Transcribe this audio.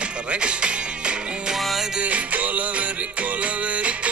Correct. Why they Kolaveri, Kolaveri.